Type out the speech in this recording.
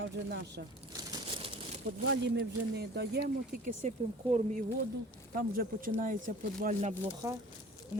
Вже наша. В подвалі ми вже не даємо, тільки сипемо корм і воду. Там вже починається подвальна блоха.